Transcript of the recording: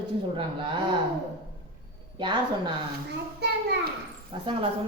சொல்கிறாங்களா? யார் சொன்னா? பசங்களா?